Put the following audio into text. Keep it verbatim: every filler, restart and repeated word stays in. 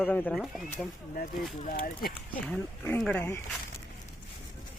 बघा मित्रांनो, एकदम छान कलिंगड आहे.